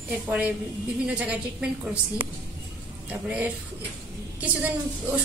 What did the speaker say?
এরপরে বিভিন্ন জায়গায় ট্রিটমেন্ট করছি। তারপরে কিছুদিন।